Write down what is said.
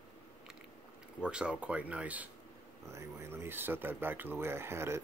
Works out quite nice. Anyway, let me set that back to the way I had it.